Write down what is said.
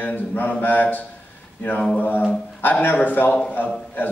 Ends and running backs. You know, I've never felt as